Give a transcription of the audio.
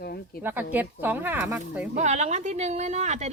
แล้วก็725มักไป บ่เอารางวัลที่หนึ่งเลยเนาะแต่